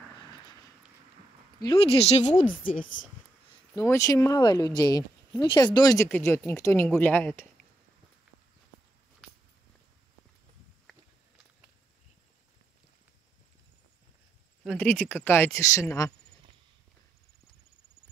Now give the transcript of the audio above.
Люди живут здесь, но очень мало людей. Ну, сейчас дождик идет, никто не гуляет. Смотрите, какая тишина.